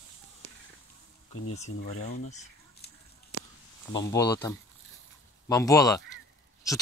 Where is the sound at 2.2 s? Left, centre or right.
Centre.